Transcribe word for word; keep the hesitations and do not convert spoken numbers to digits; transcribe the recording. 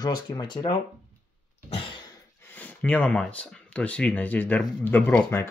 Жесткий материал не ломается. То есть видно, здесь добротная.